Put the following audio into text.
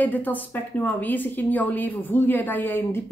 Dit aspect nu aanwezig in jouw leven? Voel jij dat jij een diepe